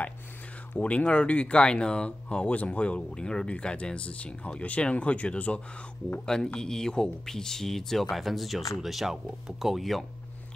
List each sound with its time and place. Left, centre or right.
0.7 s speech: left
6.2 s speech: centre